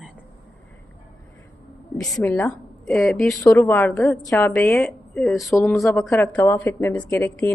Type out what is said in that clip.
Bismillah. Bir soru vardı. Kabe'ye solumuza bakarak tavaf etmemiz gerektiğini.